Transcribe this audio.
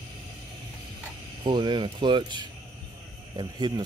Pulling in the clutch and hitting the